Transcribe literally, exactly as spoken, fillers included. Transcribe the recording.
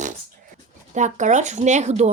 Так, короче, в них дом.